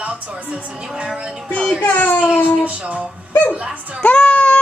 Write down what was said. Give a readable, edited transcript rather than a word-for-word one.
Tour, so it's a new era, new colors, new stage, new show. Last tour. Ta-da!